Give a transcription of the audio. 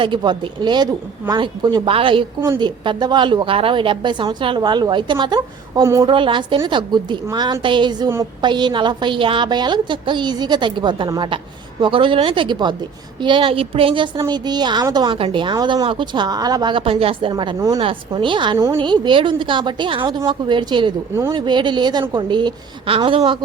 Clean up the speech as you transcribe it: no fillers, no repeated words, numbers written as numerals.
తగ్గిపోద్ది. లేదు మనకి కొంచెం బాగా ఎక్కువ ఉంది, పెద్దవాళ్ళు ఒక 60-70 సంవత్సరాల వాళ్ళు అయితే మాత్రం ఓ 3 రోజులు రాస్తేనే తగ్గుద్ది. మా అంత ఏజ్ 30, 40, 50 వాళ్ళకి చక్కగా ఈజీగా తగ్గిపోద్ది అనమాట. ఒక రోజులోనే తగ్గిపోద్ది. ఇప్పుడు ఏం చేస్తున్నాం, ఇది ఆముదం ఆకండి. ఆముదం ఆకు చాలా బాగా పనిచేస్తుంది అనమాట. నూనె రాసుకొని ఆ నూనె వేడి ఉంది కాబట్టి ఆముదం ఆకు వేడి చేయలేదు. నూనె వేడి లేదనుకోండి ఆముదం ఆకు.